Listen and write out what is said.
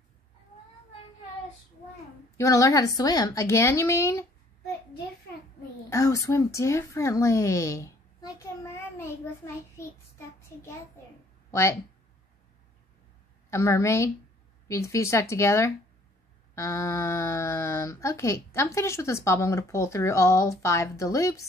I want to learn how to swim. You want to learn how to swim? Again, you mean? But differently. Oh, swim differently. Like a mermaid with my feet stuck together. What? A mermaid? Your feet stuck together? Okay, I'm finished with this bobble. I'm going to pull through all 5 of the loops.